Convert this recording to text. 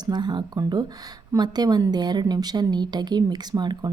ಹಾಕ್ಕೊಂಡು ಮತ್ತೆ 1-2 ನಿಮಿಷ ನೀಟಾಗಿ ಮಿಕ್ಸ್ ಮಾಡಿಕೊಂಡು.